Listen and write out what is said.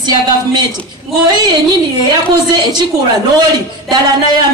Ya gavumenti ng'oli yennyini yeyakoze ekikolwa n'oli ddala naye.